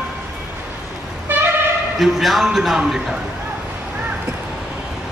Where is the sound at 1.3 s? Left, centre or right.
Right.